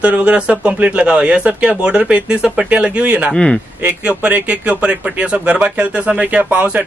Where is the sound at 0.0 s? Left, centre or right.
Centre.